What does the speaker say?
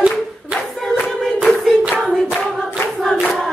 Веселими пісеньками Бога прославляють.